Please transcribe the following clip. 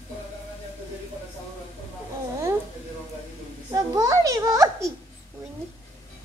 Peradangan yang terjadi pada saluran pernapasan di rongga hidung. Nggak boleh, boleh. Bunyi.